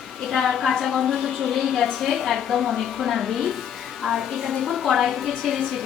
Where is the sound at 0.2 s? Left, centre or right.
Centre.